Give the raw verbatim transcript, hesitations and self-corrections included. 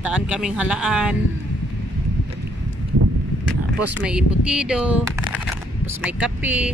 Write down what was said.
Taan kaming halaan. Tapos may embutido. Tapos may kape.